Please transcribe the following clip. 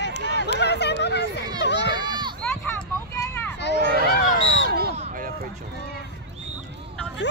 冇怕聲，冇怕聲。唔好驚啊！ Ah, il a pas eu de chance.